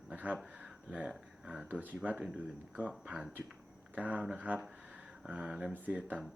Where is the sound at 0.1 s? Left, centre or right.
Right.